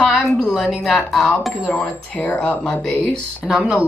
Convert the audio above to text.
I'm blending that out because I don't want to tear up my base. And I'm gonna